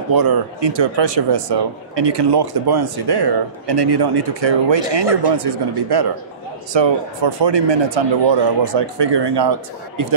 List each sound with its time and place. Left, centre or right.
0.1 s speech: right